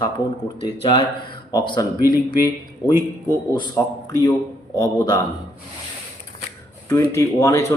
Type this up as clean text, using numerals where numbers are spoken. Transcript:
স্থাপন করতে চায়। অপশান বি লিখবে, ঐক্য ও সক্রিয় অবদান। 21-এ।